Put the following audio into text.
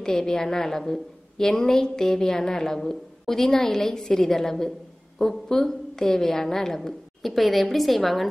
தேவையான அளவு, எண்ணெய் தேவையான அளவு, புதினா இலை சிறிதளவு, உப்பு தேவையான அளவு. இப்போ இதை எப்படி செய்வாங்கன்னு.